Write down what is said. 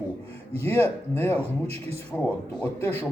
Є негнучкість фронту. От те, що